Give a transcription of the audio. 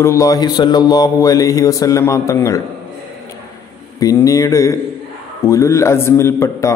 റസൂലുള്ളാഹി സ്വല്ലല്ലാഹു അലൈഹി വസല്ലമ തങ്ങൾ പിന്നീട് ഉലുൽ അസ്മിൽപ്പെട്ട